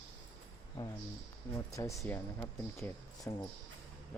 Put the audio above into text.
งดใช้เสียงนะครับ เป็นเขตสงบ